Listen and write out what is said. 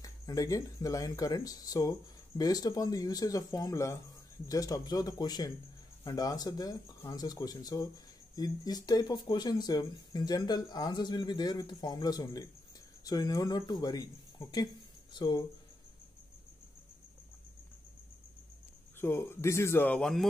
And again the line currents. So based upon the usage of formula, just observe the question and answer the answers question. So in this type of questions, in general answers will be there with the formulas only. So you know not to worry. Okay, so this is one more.